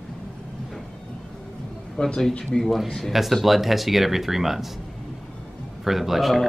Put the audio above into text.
What's HbA1c? That's the blood test you get every 3 months for the blood sugar.